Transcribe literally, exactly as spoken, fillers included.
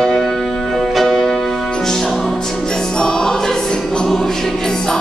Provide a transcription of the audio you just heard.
Im Schatten des Waldes, im Buchen des